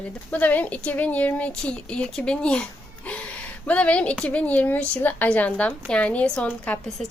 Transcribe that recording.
Bu da benim 2022 2020 Bu da benim 2023 yılı ajandam. Yani son KPSS.